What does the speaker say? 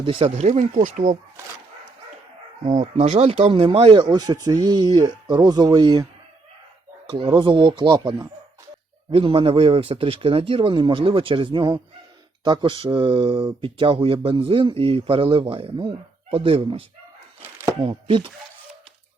50 гривень коштував. От, на жаль, там немає ось оцієї розового клапана. Він у мене виявився трішки надірваний, можливо, через нього також підтягує бензин і переливає. Ну, подивимось. О, під